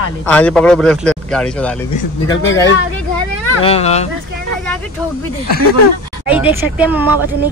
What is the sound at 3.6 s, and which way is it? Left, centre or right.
Speech, left.